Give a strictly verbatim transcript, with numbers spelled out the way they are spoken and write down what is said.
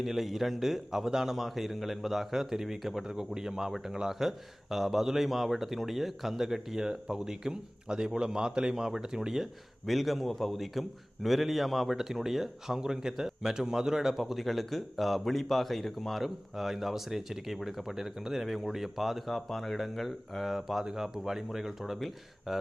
நிலை இரண்டு அவதானமாக இருங்கள் என்பதாக தெரிவிக்கப்பட்டிருக்கக்கூடிய மாவட்டங்களாக பதுளை மாவட்டத்தினுடைய கந்தகட்டிய பகுதிக்கும், அதே போல மாத்தளை மாவட்டத்தினுடைய வில்கமுவ பகுதிக்கும், நுவரெலியா மாவட்டத்தினுடைய ஹங்குரங்கெத்த மற்றும் மதுரட பகுதிகளுக்கு விழிப்பாக இருக்குமாறும் இந்த அவசர எச்சரிக்கை விடுக்கப்பட்டிருக்கின்றது. எனவே உங்களுடைய பாதுகாப்பான இடங்கள், பாதுகாப்பு வழிமுறைகள் தொடர்பில்